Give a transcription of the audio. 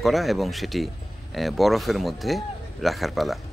করা এবং সেটি বরফের মধ্যে রাখার পালা।